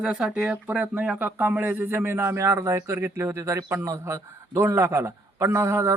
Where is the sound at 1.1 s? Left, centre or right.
Right.